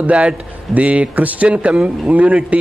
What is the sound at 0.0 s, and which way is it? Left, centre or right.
A man's voice, right.